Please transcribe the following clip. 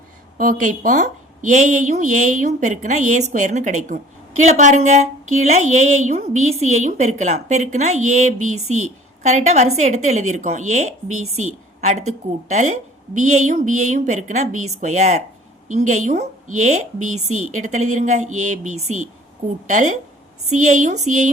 Okay, இப்போ ஏஐயும் ஏஐயும் பெருக்குனா ஏ ஸ்கொயர்னு கிடைக்கும். கீழே பாருங்க, கீழே ஏஐயும் பிசியையும் பெருக்கலாம். பெருக்குனா ஏபிசி. கரெக்டாக வரிசை எடுத்து எழுதியிருக்கோம், ஏபிசி. அடுத்து கூட்டல் பிஐயும் பிஐயும் பெருக்குனா பி ஸ்கொயர். இங்கேயும் ஏபிசி எடுத்து எழுதிருங்க, ஏபிசி. கூட்டல் சிஐயும் சிஐயும்.